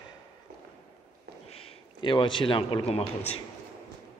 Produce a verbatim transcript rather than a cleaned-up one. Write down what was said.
ايوا هادشي اللي نقول لكم اخوتي.